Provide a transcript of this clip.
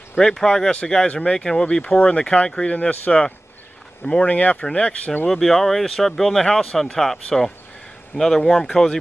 Great progress the guys are making. We'll be pouring the concrete in this the morning after next, and we'll be all ready to start building the house on top. So another warm, cozy